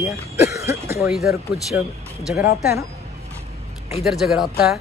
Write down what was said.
है। तो इधर कुछ जगराता है ना, इधर जगराता है।